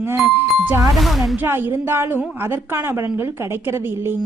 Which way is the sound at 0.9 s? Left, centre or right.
Centre.